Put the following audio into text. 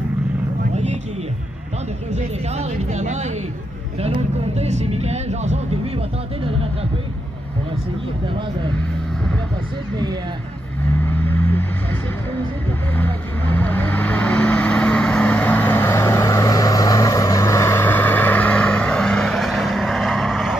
Vous voyez qu'il tente de creuser l'écart, évidemment, et d'un autre côté, c'est Michael Janson qui, lui, va tenter de le rattraper pour essayer, évidemment, de le plus près possible, mais ça s'est creusé peut-être tranquillement.